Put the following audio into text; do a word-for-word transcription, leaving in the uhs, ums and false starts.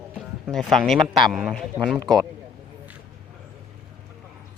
ในฝั่งนี้มันต่ำนะมันมันกด